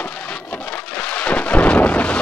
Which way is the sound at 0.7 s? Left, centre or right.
Left.